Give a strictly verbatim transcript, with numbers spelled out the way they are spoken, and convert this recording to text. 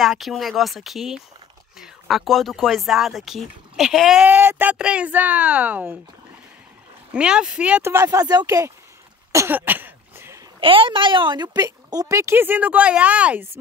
Aqui um negócio aqui. A cor do coisado aqui. Eita, trenzão! Minha filha, tu vai fazer o quê? Ei, Maione, o, pi, o piquizinho do Goiás.